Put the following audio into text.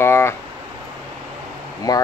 Maar.